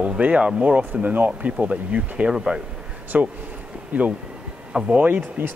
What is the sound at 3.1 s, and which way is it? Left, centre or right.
Speech, right.